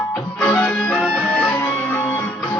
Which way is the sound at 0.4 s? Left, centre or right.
Centre.